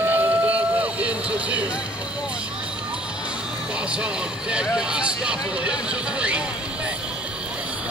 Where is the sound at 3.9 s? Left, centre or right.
Centre.